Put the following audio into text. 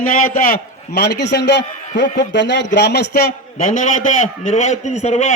धन्यवाद मानकी संघ, खूप खूप धन्यवाद ग्रामस्थ, धन्यवाद निर्वाळीतील सर्व.